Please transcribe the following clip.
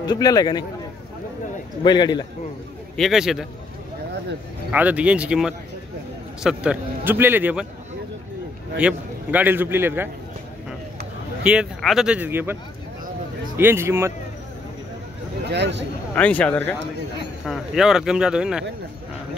झुपलेला आहे का नाही बैलगाडीला? हे कसे आहेत? आदत. यांची किंमत 70. झुपलेले आहेत हे पण? हे गाडीला झुपलेले आहेत का? हां. हे आदतच आहेत हे पण? यांची किंमत 80,000 का? हां, यावरात कमी जादा होईल ना? हां.